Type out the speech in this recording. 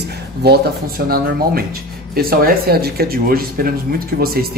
volta a funcionar normalmente. Pessoal, essa é a dica de hoje. Esperamos muito que vocês tenham